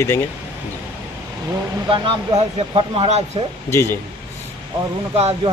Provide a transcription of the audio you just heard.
देंगे। वो उनका नाम जो है से फट महाराज थे। जी जी। और उनका जो।